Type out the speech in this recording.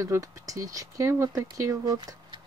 Идут птички вот такие вот.